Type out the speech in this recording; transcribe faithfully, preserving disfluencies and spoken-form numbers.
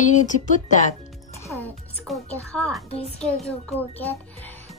You need to put that. It's gonna get hot. It's gonna go get.